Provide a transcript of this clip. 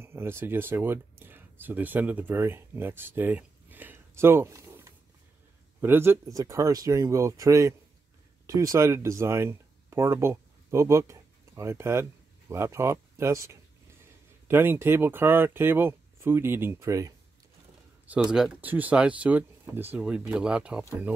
And I said, yes, I would. So they sent it the very next day. So, what is it? It's a car steering wheel tray, two-sided design, portable notebook, iPad, laptop, desk, dining table, car table, food eating tray. So it's got two sides to it. This is where you'd be a laptop or